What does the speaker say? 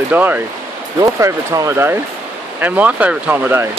Diary, your favourite time of day and my favourite time of day.